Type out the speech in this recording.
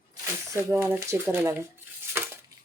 सगळं मला चेक करावं लागेल.